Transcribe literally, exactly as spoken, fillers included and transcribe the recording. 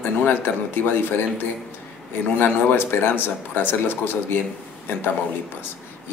En una alternativa diferente, en una nueva esperanza por hacer las cosas bien en Tamaulipas.